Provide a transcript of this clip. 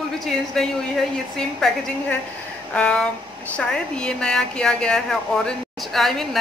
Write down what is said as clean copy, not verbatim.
भी चेंज नहीं हुई है, ये सेम पैकेजिंग है। शायद ये नया किया गया है, orange, I mean.